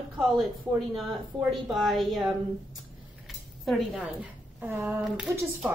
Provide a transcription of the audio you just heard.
Call it 40 by 39, which is fine.